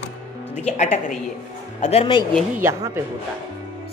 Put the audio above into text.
तो देखिए अटक रही है। अगर मैं यही यहाँ पे होता।